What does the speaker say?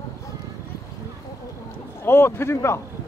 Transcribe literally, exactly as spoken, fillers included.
어, 터진다.